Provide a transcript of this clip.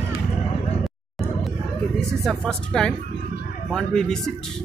Okay, this is the first time Mandvi visit.